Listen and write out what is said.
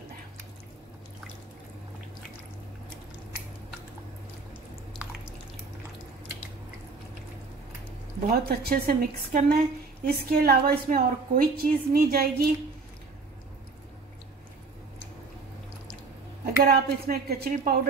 बहुत अच्छे से मिक्स करना है। इसके अलावा इसमें और कोई चीज़ नहीं जाएगी। अगर आप इसमें कचरी पाउडर